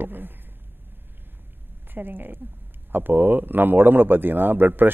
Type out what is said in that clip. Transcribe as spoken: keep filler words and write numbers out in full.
சரிங்க. அப்போது நம்ம உடம்புல பார்த்தீங்கன்னா பிளட் ப்ரெஷர்.